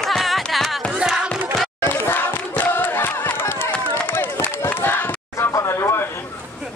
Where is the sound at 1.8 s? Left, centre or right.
Left.